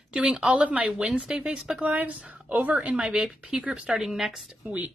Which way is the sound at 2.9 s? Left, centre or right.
Centre.